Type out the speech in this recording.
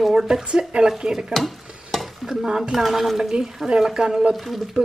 ഉടച്ച് ഇളക്കിയെടുക്കണം. നമുക്ക് നാട്ടിലാണെന്നുണ്ടെങ്കിൽ അത് ഇളക്കാനുള്ള തുടുപ്പ്.